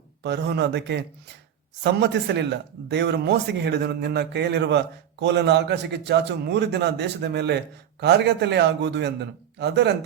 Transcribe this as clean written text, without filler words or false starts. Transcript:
ಫರೋಹನು ಅದಕ್ಕೆ ಸಮ್ಮತಿಸಲಿಲ್ಲ. ದೇವರು ಮೋಶೆಗೆ ಹೇಳಿದನು, ನಿನ್ನ ಕೈಯಲ್ಲಿರುವ ಕೋಲನ್ನು ಆಕಾಶಕ್ಕೆ ಚಾಚು, 3 ದಿನ ದೇಶದ ಮೇಲೆ ಕಾರ್ಗತ್ತಲೆ ಆಗುವುದು ಎಂದನು. ಅದರಂತೆ.